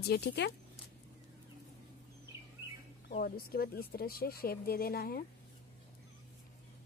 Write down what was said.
ठीक है। और उसके बाद इस तरह से शेप दे देना है।